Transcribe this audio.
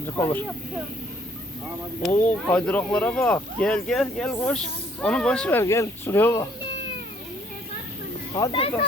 Olur. Oo, kaydıraklara bak. Gel gel gel koş. Onu boş ver, gel. Şuraya bak. Hadi bak.